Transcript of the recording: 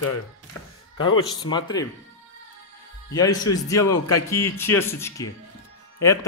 Короче, смотри. Я еще сделал какие чешечки. Это